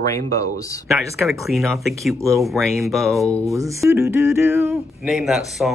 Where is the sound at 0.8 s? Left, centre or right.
Centre.